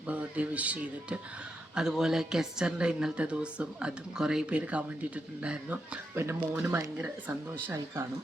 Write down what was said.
Birthday wish ചെയ്തിട്ട്. അതുപോലെ കെസ്റ്ററിന്റെ ഇന്നലത്തെ ദിവസം അതും കുറേ പേര് കമൻറ്റ് ഇട്ടിട്ടുണ്ടായിരുന്നു. അപ്പോൾ എന്റെ മോന് ഭയങ്കര സന്തോഷമായി കാണും.